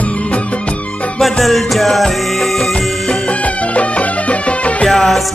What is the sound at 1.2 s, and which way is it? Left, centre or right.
Music, centre.